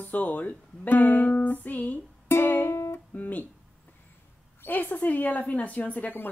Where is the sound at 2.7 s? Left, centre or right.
Left.